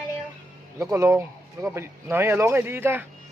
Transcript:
แล้วก็ลองแล้วก็ไปไหนอะลองให้ดีจ้า